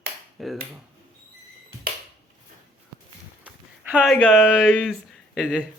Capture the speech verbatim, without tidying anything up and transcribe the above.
এই দেখো, hi guys, এই যে।